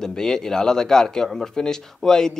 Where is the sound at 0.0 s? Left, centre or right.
Centre.